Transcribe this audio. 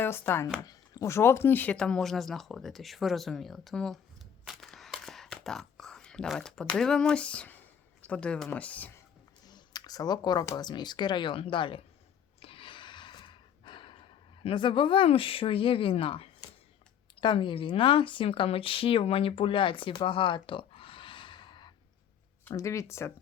Останнє. У жовтні ще там можна знаходити, щоб ви розуміли. Тому так, давайте подивимось. Подивимось. Село Коропове, Зміївський район. Далі. Не забуваємо, що є війна. Там є війна, сімка мечів, маніпуляцій багато. Дивіться,